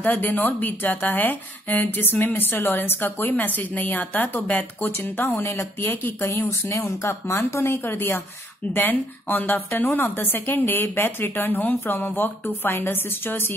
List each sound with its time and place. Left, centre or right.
0.0 s a woman's voice: left